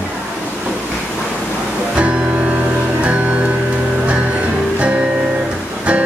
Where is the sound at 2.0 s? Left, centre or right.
Right.